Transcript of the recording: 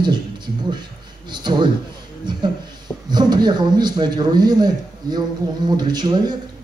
Видишь, ты будешь, стой. Он приехал в Минск на эти руины, и он был мудрый человек.